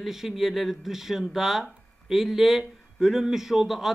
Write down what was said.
Yerleşim yerleri dışında 50, bölünmüş yolda.